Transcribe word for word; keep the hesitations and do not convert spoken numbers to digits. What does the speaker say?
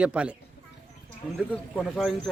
చెప్పాలి. ముందుకు కొనసాగించాలి.